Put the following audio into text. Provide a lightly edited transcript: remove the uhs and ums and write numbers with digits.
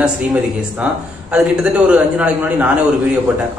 Srimathi case தான். அது கிட்டத்தட்ட ஒரு 5 நாளைக்கு முன்னாடி நானே ஒரு வீடியோ போட்டேன்.